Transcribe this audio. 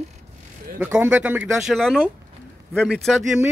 מקום בית המקדש שלנו, ומצד ימין.